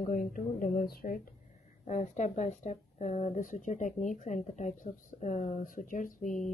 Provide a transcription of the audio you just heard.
Going to demonstrate step by step the suture techniques and the types of sutures we